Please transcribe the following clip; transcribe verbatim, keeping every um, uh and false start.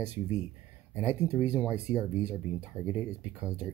S U V. And I think the reason why C R Vs are being targeted is because they're